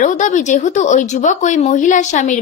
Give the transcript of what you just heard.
দাবি, যেহেতু ওই যুবক ওই মহিলার স্বামীর।